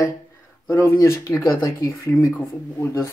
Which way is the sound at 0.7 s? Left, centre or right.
Left.